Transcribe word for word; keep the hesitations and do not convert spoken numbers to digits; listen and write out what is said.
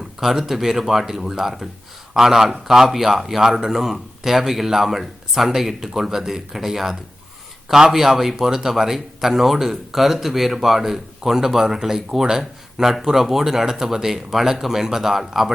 கருத்து வேறுபாட்டில் உள்ளார்கள். ஆனால் காவ்யா யாருடனும் தேவையில்லாமல் சண்டையிட்டுக் கொள்வது கிடையாது. காவ்யாவை பொறுத்தவரை தன்னோடு கருத்து வேறுபாடு கொண்டவர்களை கூட நட்புறவோடு நடத்துவதே வழக்கம் என்பதால் அவள்.